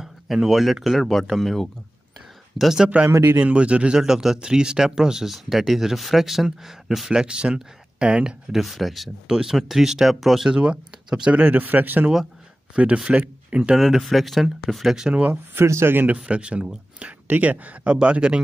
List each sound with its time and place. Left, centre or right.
0.0 s speech: centre
2.9 s speech: right
8.5 s speech: centre
10.5 s speech: centre
11.4 s speech: right
12.7 s speech: right
13.7 s speech: centre
15.6 s speech: right
16.3 s speech: right
17.3 s speech: right
17.9 s speech: right